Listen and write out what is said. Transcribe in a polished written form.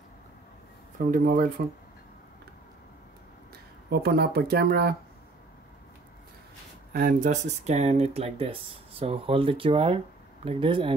From the mobile phone, open up a camera and just scan it like this. So hold the QR like this and